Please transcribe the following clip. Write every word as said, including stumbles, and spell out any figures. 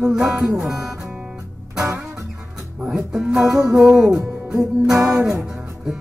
The lucky one. I hit the mother lode, midnight.